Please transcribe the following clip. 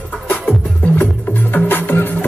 (no speech)